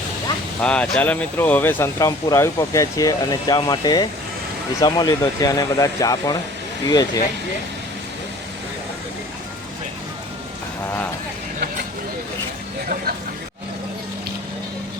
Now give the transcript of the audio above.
હા, ચાલો મિત્રો, હવે સંતરામપુર આવી પહોંચ્યા છીએ અને ચા માટે વિસામો લીધો છે અને બધા ચા પણ પીવે છે. હા.